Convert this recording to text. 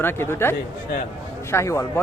নাকি দুটাই? শাহিওয়াল।